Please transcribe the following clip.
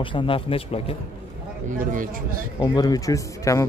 Mashinani narxi nechi pul, aka? 11 300. 11 300 kami.